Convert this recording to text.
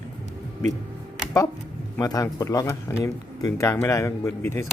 บิดปั๊บมาทางปลดล็อกนะ อันนี้กึ่งกลางไม่ได้ต้องบิดให้สุด